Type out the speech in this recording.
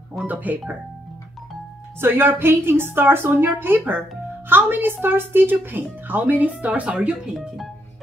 On the paper. So you are painting stars on your paper. How many stars did you paint? How many stars are you painting?